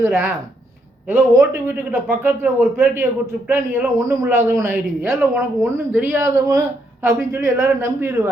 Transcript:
ஏதோ ஓட்டு வீட்டுக்கிட்ட பக்கத்தில் ஒரு பேட்டியை கொடுத்துட்டா நீ எல்லாம் ஒன்றும் இல்லாதவன் ஆயிடுவியா, இல்லை உனக்கு ஒன்றும் தெரியாதவன் அப்படின்னு சொல்லி எல்லாரும் நம்பிடுவா.